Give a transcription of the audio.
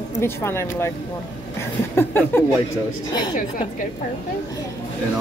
Which one I like more? White toast. White toast sounds good. Perfect. And